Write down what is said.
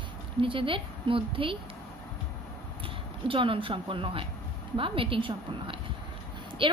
নিজেদের মধ্যেই জনন সম্পন্ন হয় বা মেটিং সম্পন্ন হয়।